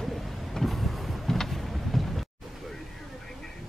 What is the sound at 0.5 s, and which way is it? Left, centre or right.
Vehicle, centre.